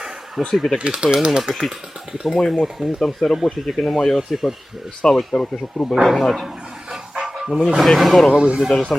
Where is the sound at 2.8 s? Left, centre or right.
Centre.